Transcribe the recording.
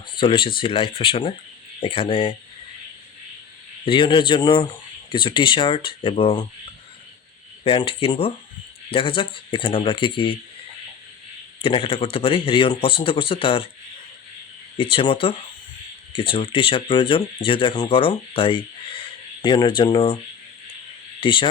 চলে এসেছি লাইফ ফ্যাশনে। এখানে রিয়নের জন্য কিছু টি শার্ট এবং প্যান্ট কিনবো। দেখা যাক এখানে আমরা কি কি কেনাকাটা করতে পারি। রিয়ন পছন্দ করছে তার ইচ্ছে মতো কিছু টি শার্ট প্রয়োজন, যেহেতু এখন গরম, তাই রিয়নের জন্য টি শার্ট।